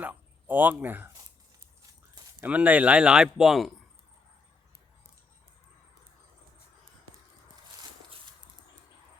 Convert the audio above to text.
ออกเนี่ย ให้มันได้หลายๆ ป่อง